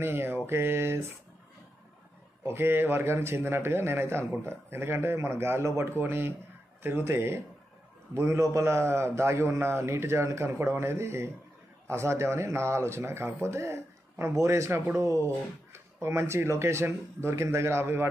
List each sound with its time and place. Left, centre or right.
0.0 s a man's voice: right
2.4 s a man's voice: right